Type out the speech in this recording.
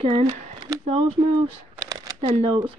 Again, those moves, then those.